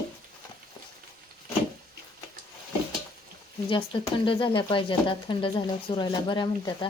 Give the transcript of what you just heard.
जास्त थंड झाल्या पाहिजे. आता थंड झाल्यावर चुरायला बऱ्या म्हणतात.